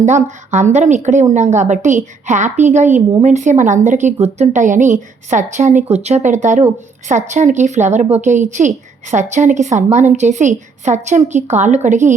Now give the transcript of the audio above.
అందరం ఇక్కడే ఉన్నాం కాబట్టి హ్యాపీగా ఈ మూమెంట్సే మనందరికీ గుర్తుంటాయని సత్యాన్ని కూర్చోపెడతారు. సత్యానికి ఫ్లవర్ బొకే ఇచ్చి సత్యానికి సన్మానం చేసి సత్యంకి కాళ్ళు కడిగి.